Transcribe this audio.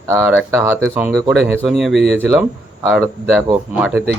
আর একটা হাতে সঙ্গে করে হেঁসো নিয়ে বেরিয়েছিলাম। আর দেখো মাঠেতে।